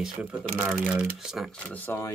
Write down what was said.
So we'll put the Mario snacks to the side.